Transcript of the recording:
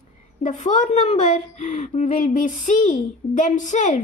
The fourth number will be C, themselves.